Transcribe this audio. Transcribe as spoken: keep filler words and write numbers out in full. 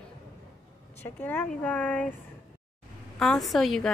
Check it out, you guys. Also, you guys.